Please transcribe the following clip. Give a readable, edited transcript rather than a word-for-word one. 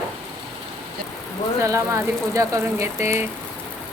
चला मग आधी पूजा करून घेते.